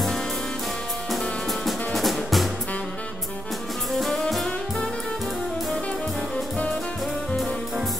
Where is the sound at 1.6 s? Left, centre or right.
Centre.